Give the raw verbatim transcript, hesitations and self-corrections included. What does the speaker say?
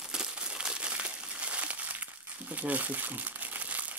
Вот такая штучка.